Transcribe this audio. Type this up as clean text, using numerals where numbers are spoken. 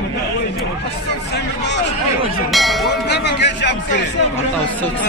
عطاو.